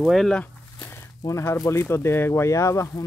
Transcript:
Ciruela, unos arbolitos de guayaba,